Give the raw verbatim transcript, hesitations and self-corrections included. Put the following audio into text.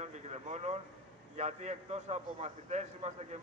Και κηδεμόνων, γιατί εκτός από μαθητές είμαστε και